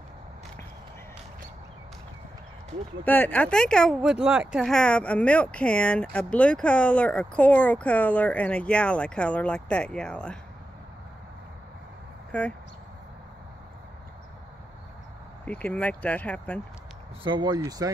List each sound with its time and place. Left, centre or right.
3.1 s speech: centre
12.3 s speech: centre
15.4 s speech: centre
17.2 s speech: centre